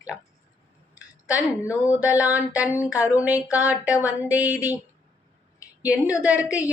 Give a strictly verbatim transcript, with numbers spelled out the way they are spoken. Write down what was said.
கண்ணுதலான் தன் கருணை காட்ட வந்தெய்தி எண்ணுதற்கு.